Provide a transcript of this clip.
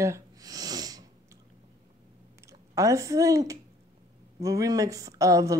I think the remix of the